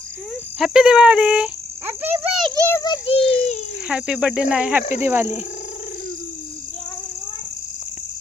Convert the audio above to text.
Happy Diwali. Happy birthday नाही, happy Diwali.